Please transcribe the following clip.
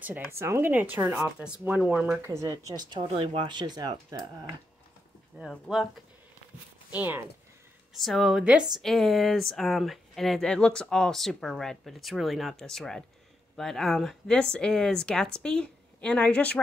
Today. So I'm going to turn off this one warmer because it just totally washes out the look. And so this is, and it looks all super red, but it's really not this red. But this is Gatsby, and I just